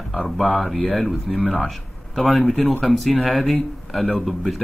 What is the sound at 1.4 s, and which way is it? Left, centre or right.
Speech, left.